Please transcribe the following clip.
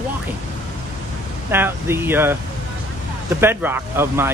Walking. Now, the bedrock of my